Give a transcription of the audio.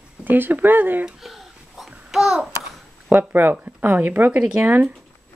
There's your brother. Broke. What broke? Oh, you broke it again?